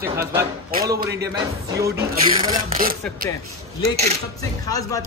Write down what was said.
खास बात, all over India में COD available है, आप देख सकते हैं। लेकिन सबसे खास बात।